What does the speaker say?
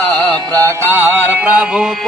प्रकार प्रभु।